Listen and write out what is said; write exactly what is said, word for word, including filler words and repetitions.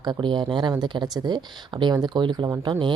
பார்க்கக்கூடிய நேரம் வந்து கிடச்சிது. அப்படியே வந்து கோயிலுக்குள்ளே வந்துட்டோம்.